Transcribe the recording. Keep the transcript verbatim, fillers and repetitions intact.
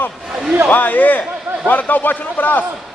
Vai, aí. Agora dá o bote no braço.